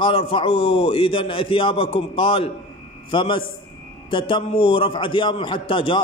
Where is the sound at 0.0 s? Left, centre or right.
Left.